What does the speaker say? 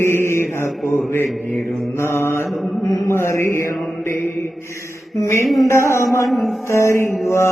വീണ പോലെങ്ങിരുന്നാലും അറിയണുണ്ടേ. മിണ്ടാമൺതരി.